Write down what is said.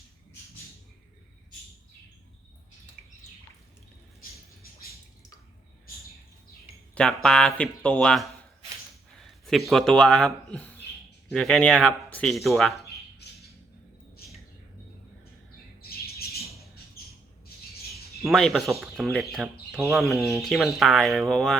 จากปลา10ตัว10กว่าตัวครับ เหลือแค่นี้ครับ4ตัว ไม่ประสบผลสำเร็จครับ เพราะว่ามันที่มันตายไปเพราะว่า